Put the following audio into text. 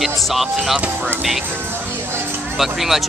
Get soft enough for a bake. But pretty much